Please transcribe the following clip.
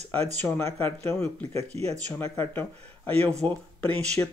Adicionar cartão, eu clico aqui, adicionar cartão, aí eu vou preencher.